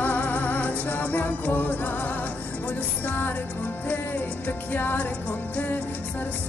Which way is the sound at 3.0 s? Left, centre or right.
Left.